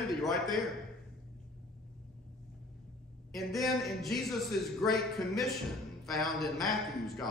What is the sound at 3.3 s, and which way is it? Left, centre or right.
A man's voice, centre.